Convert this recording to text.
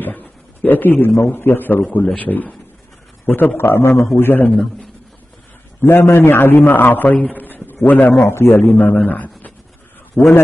يأتيه الموت يخسر كل شيء وتبقى أمامه جهنم. لا مانع لما أعطيت ولا معطي لما منعت ولا.